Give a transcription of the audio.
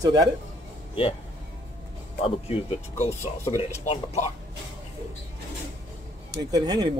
Still got it? Yeah. Barbecue's the to-go sauce. Look at that. It's falling apart. They couldn't hang anymore.